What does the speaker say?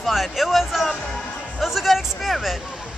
Fun. It was a good experiment.